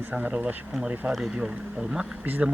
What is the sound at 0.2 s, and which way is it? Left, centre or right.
Speech, right.